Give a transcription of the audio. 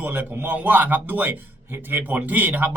เลยผมมองว่าครับด้วยเหตุผลที่นะครับ